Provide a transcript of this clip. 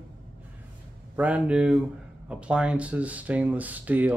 Brand new appliances, stainless steel.